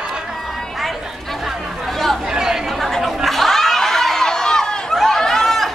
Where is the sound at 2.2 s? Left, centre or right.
Centre.